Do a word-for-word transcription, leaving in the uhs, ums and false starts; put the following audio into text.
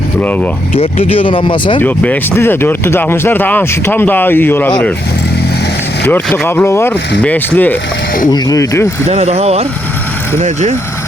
Buna bak. Dörtlü diyordun ama sen. Yok, beşli de dörtlü takmışlar. Tamam, şu tam daha iyi olabilir. Dörtlü kablo var. Beşli ucluydu. Bir tane daha var. Bu neci?